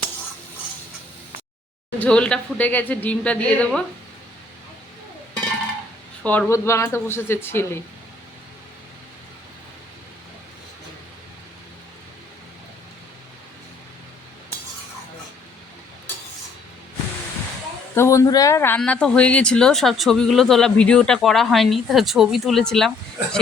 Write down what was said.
ঝোলটা ফুটে গেছে, ডিমটা দিয়ে দেবো। শরবত বানাতে বসেছে ছেলে। তো বন্ধুরা, রান্না তো হয়ে গেছিলো, সব ছবিগুলো তোলা, ভিডিওটা করা হয়নি, তো ছবি তুলেছিলাম।